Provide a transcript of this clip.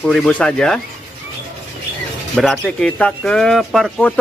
Ribu saja. Berarti kita ke perkutut.